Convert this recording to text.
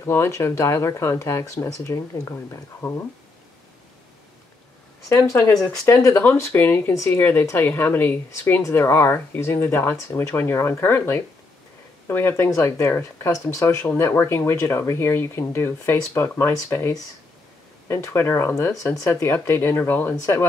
Launch of dialer, contacts, messaging, and going back home. Samsung has extended the home screen, and you can see here they tell you how many screens there are using the dots and which one you're on currently. And we have things like their custom social networking widget over here. You can do Facebook, MySpace, and Twitter on this, and set the update interval and set